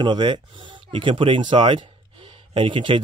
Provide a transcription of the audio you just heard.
Of it, you can put it inside and you can change.